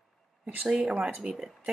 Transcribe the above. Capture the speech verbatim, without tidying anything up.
Actually, I want it to be a bit thicker.